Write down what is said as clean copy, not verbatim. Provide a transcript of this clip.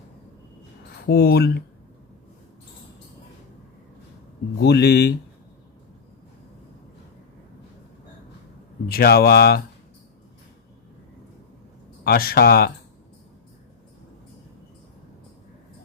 ফুল গুলি যাওয়া আসা।